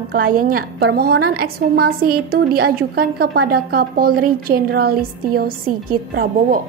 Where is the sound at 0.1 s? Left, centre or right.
Right.